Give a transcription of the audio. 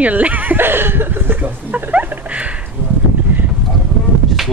Your lips. Disgusting.